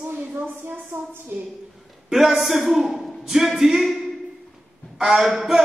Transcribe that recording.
Les anciens sentiers. Placez-vous. Dieu dit à un peuple.